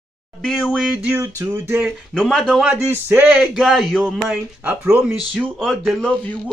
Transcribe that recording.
Be with you today, no matter what they say, girl, you're mine. I promise you all the love you.